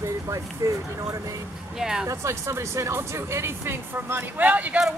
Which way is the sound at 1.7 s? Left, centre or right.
Centre.